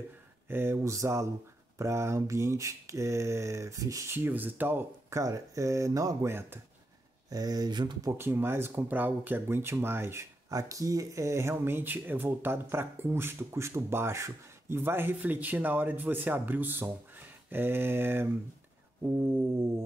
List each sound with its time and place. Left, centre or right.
0.5 s mantra: right
4.1 s speech: right
5.1 s mantra: right
6.2 s speech: right
7.2 s speech: right
8.0 s speech: right
10.5 s speech: right